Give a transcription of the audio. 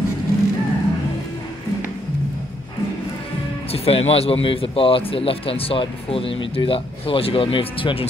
To be fair, you might as well move the bar to the left hand side before then you do that. Otherwise you've got to move 200.